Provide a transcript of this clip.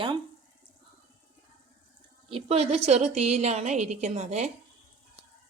ഇപ്പോൾ ഇത് ചെറു തീയിലാണ് ഇരിക്കുന്നത്.